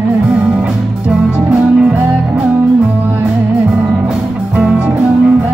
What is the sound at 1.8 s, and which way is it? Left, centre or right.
Music, right.